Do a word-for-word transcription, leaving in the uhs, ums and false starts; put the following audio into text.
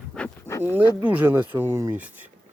Не дуже на цьому місці.